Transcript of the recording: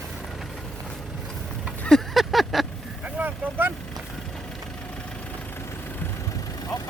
ข้างล่างตรงกัน เอา